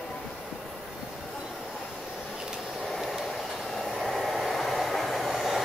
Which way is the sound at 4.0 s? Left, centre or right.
Centre.